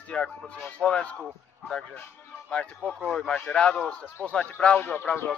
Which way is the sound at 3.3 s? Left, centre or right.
Centre.